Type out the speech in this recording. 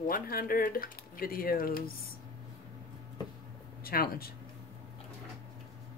100 videos challenge.